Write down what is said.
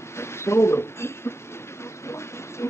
Solo.